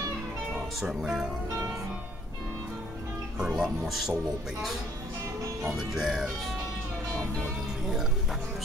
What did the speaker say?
Certainly heard a lot more solo bass on the jazz more than the